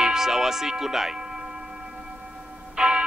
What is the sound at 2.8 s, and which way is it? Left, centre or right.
Music, right.